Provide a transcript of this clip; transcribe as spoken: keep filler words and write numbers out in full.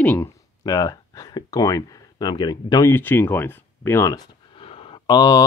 Uh, coin. No, I'm kidding. Don't use cheating coins. Be honest. Uh.